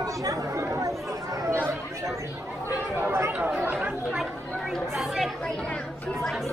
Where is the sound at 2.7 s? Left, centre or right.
Right.